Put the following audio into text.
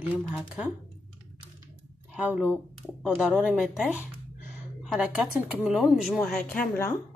اليوم هكا حاولوا وضروري ما يطيح بحال هكا. تنكملوا المجموعة كاملة.